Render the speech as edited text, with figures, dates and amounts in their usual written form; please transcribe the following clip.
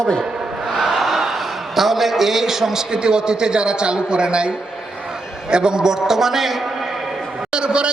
হবে? তাহলে এই সংস্কৃতি অতীতে যারা চালু করে নাই এবং বর্তমানে উপরে।